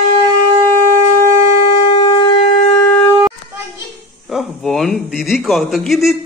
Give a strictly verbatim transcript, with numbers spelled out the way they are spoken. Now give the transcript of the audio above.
ও বোন, দিদি কত কি দিচ্ছে।